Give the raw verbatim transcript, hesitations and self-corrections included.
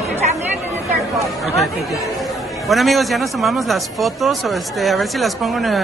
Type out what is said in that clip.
Your time there and then the third floor. Okay, thank you. Bueno, amigos, ya nos tomamos las fotos, o este, a ver si las pongo en